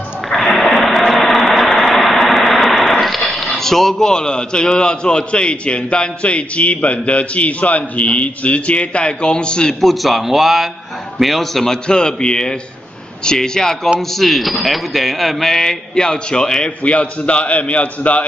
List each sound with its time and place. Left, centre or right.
0.3 s a sound: centre
2.9 s speech: centre
9.8 s a man's voice: centre; by 18.2 s left